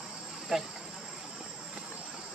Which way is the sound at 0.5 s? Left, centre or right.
Centre.